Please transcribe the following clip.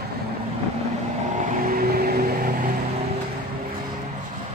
(no speech)